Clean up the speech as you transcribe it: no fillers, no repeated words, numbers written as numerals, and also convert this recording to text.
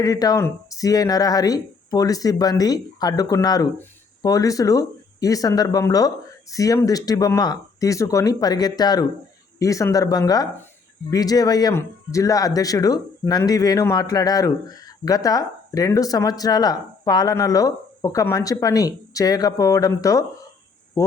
Town CI Narahari, police సిబ్బంది అడ్డుకున్నారు. పోలీసులు ఈ సందర్భంలో సీఎం దిష్టిబొమ్మ తీసుకొని పరిగెత్తారు. ఈ సందర్భంగా బీజేవైఎం జిల్లా అధ్యక్షుడు నంది వేణు మాట్లాడారు. గత 2 సంవత్సరాల పాలనలో ఒక మంచి పని చేయకపోవడంతో.